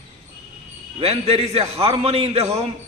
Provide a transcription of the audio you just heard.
When there is a harmony in the home,